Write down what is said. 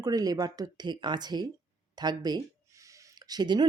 করে লেবার তো আছেই, থাকবেই। সেদিনও।